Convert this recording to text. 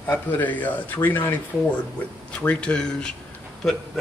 I put a 390 Ford with 3 twos, put